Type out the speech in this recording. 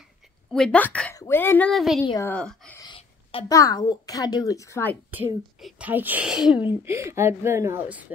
We're back with another video about Cadillac Flight 2 Tycoon and Burnout.